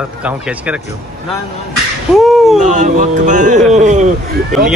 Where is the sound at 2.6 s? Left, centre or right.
Right.